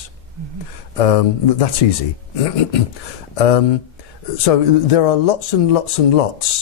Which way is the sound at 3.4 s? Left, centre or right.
Left.